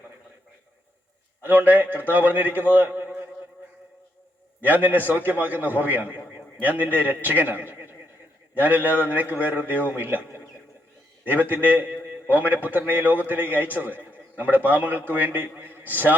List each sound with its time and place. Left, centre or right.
1.5 s a man's voice: right
4.6 s a man's voice: right